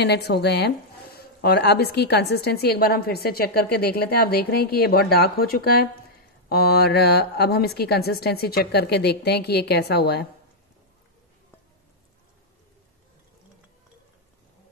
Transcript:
Minutes हो गए हैं और अब इसकी कंसिस्टेंसी एक बार हम फिर से चेक करके देख लेते हैं। आप देख रहे हैं कि ये बहुत डार्क हो चुका है और अब हम इसकी कंसिस्टेंसी चेक करके देखते हैं कि ये कैसा हुआ है।